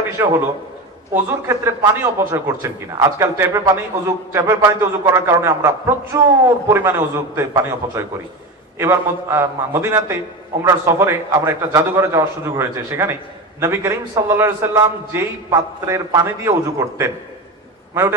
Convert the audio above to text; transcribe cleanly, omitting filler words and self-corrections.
বিষয় হলো অজুর ক্ষেত্রে পানি অপচয় করছেন কিনা। আজকাল ট্যাপের পানিতে অজু করার কারণে আমরা প্রচুর পরিমাণে অজুতে পানি অপচয় করি। এবার মদিনাতে উমরার সফরে আমরা একটা জাদুঘরে যাওয়ার সুযোগ হয়েছে, সেখানে নবী করিম সাল্লাল্লাহু আলাইহি সাল্লাম যেই পাত্রের পানি দিয়ে অজু করতেন, মানে ওটা